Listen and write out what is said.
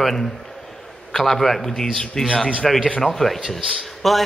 And collaborate with these very different operators? Well, I